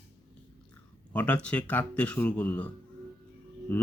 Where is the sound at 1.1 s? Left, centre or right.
Centre.